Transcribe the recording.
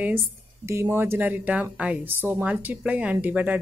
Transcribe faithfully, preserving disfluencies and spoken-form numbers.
The imaginary term I. So multiply and divided.